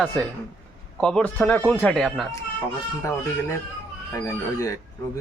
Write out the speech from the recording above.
আছে। কবরস্থানের কোন সাইডে আপনার? কবরস্থানটা উঠে গেলে পাইবেন ওই যে রবি।